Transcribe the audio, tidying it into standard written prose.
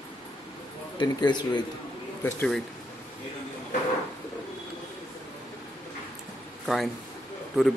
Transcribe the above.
10 kgs weight, just wait. Coin 2 rupees.